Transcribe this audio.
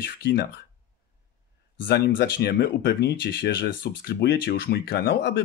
W kinach. Zanim zaczniemy, upewnijcie się, że subskrybujecie już mój kanał, aby